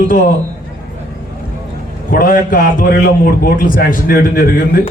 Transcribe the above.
కూడా యొక్క ఆధ్వర్యంలో 3 కోట్లు శాంక్షన్ చేయడం జరిగింది.